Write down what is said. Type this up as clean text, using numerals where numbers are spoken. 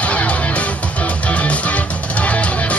(no speech)